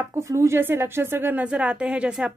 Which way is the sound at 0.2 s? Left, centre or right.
Right.